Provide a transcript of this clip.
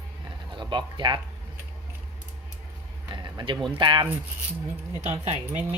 แล้วก็บล็อกยัด มันจะหมุนตาม ในตอนใส่ไม่